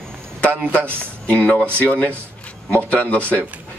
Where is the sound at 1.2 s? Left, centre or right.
Left.